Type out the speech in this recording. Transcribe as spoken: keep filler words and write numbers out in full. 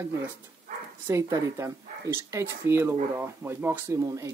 Megnézd, szétterítem, és egy fél óra, vagy maximum egy.